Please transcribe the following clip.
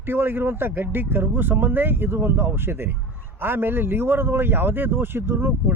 ಹೊಟ್ಟೆ ಒಳಗಿರುವಂಥ ಗಡ್ಡಿ ಕರಗು ಸಂಬಂಧ ಇದು ಒಂದು ಔಷಧಿ ರೀ. ಆಮೇಲೆ ಲಿವರ್ದೊಳಗೆ ಯಾವುದೇ ದೋಷ ಇದ್ರೂ ಕೂಡ.